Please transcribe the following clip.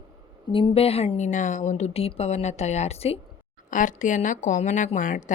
ನಿಂಬೆಹಣ್ಣಿನ ಒಂದು ದೀಪವನ್ನು ತಯಾರಿಸಿ ಆರತಿಯನ್ನು ಕಾಮನಾಗಿ ಮಾಡ್ತಾ.